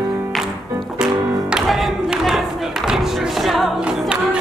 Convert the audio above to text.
When the picture show.